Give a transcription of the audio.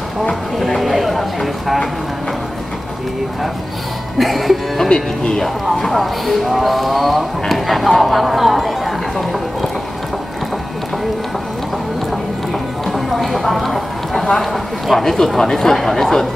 โอเค มือค้างขึ้นมาหน่อยดีครับ ต้องบีบกี่ทีอ่ะ สอง สอง ต่อปั๊มต่อเลยจ้ะ ถอนให้สุดถอนให้สุดถอนให้สุด